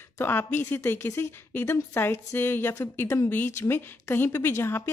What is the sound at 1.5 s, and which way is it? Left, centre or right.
A woman's voice, left.